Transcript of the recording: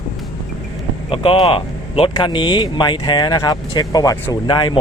แล้วก็รถคันนี้ไมล์แท้นะครับ เช็คประวัติศูนย์ได้หมด